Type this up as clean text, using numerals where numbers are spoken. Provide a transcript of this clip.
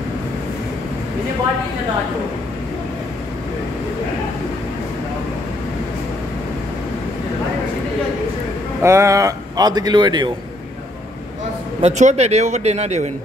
अद्ध किलो ॾियो, बस छोटे ॾियो, वॾे ना ॾियो।